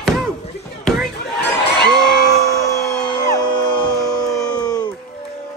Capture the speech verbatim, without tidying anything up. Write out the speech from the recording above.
Two, three.